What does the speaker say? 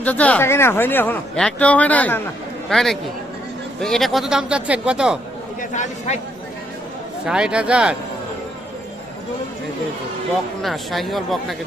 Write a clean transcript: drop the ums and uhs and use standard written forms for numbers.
চাচা? কিনা হয়নি এখনো। একটাও হয় নাই? না, না। তাই নাকি? তো এটা কত দাম চাচ্ছেন? কত? 60,000। এই যে, বকনা, শাহিওয়াল বকনা।